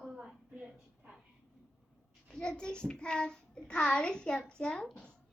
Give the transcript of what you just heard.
Kolay, pratik tarif. Pratik tarif yapacağız.